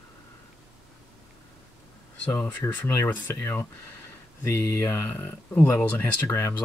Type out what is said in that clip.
So if you're familiar with the levels and histograms,